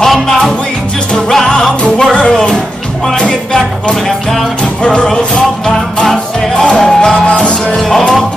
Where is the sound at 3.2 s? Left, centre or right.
Left.